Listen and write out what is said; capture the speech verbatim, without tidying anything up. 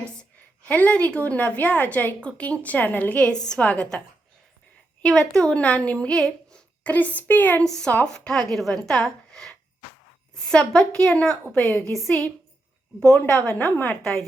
ಎಲ್ಲರಿಗೂ ನವ್ಯ ಅಜಯ್ ಕುಕ್ಕಿಂಗ್ ಚಾನಲ್ಗೆ ಸ್ವಾಗತ. ಇವತ್ತು ನಾನು ನಿಮಗೆ crispy and soft ಆಗಿರುವಂಥ ಸಬ್ಬಕ್ಕಿಯನ್ನು ಉಪಯೋಗಿಸಿ ಬೋಂಡಾವನ್ನು ಮಾಡ್ತಾಯಿದ್ದೀನಿ.